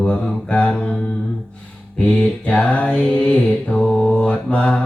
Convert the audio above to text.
วมกั๋น ผิดใจ๋โต้ษมา